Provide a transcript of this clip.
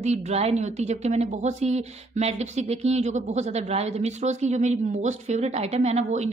Dry नहीं होती, जबकि मैंने बहुत सी मैट लिपस्टिक देखी है जो कि बहुत ज़्यादा ड्राई होती है। मिस रोज़ की जो मेरी most favourite item है ना वो।